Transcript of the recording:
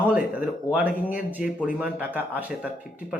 তাহলে তাদের ওয়ার্কিংয়ের যে পরিমাণ টাকা আসে তার 50%